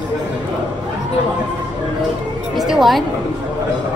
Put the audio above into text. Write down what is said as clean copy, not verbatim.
You still want?